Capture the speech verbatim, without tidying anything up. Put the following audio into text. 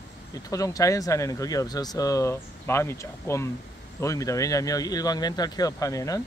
이 토종 자연산에는 그게 없어서 마음이 조금 놓입니다. 왜냐하면 일광 멘탈 케어팜에는.